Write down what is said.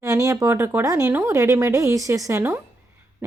ధనియా powder కూడా నేను రెడీమేడే use చేశాను.